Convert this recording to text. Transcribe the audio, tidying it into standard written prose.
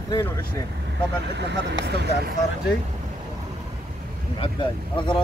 22. طبعا عندنا هذا المستودع الخارجي معباي اغراض.